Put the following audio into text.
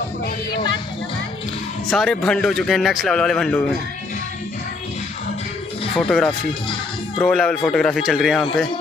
सारे भंड हो चुके हैं, नेक्स्ट लेवल वाले भंड हो गए। Photography, pro level photography चल रही है यहाँ पे।